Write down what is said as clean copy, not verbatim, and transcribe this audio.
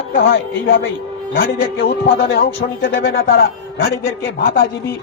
হয় এইভাবেই। নারীদেরকে উৎপাদনে অংশ নিতে দেবে না তারা, নারীদেরকে ভাতাজীবী।